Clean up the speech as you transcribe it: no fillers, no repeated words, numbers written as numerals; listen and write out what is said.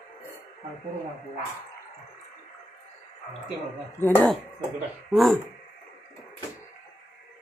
Deh.